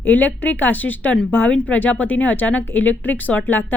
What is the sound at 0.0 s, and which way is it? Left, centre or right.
Speech, left.